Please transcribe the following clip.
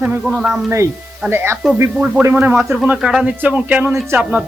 কোনো নাম নেই। মানে এত বিপুল পরিমাণে মাছের পোনা কারা নিচ্ছে এবং কেন নিচ্ছে আপনার?